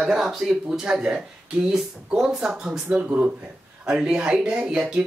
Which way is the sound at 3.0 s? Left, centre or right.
Right.